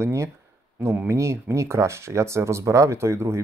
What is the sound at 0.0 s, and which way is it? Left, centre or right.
Speech, right.